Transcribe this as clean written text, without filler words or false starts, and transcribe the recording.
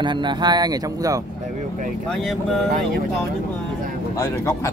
Hai anh ở trong Vũng Tàu. Ba anh em Vũng Tàu nhưng mà đây là gốc.